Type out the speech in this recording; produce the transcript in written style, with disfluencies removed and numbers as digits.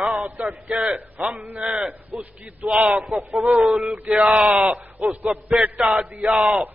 यहाँ तक के हमने उसकी दुआ को कबूल किया, उसको बेटा दिया।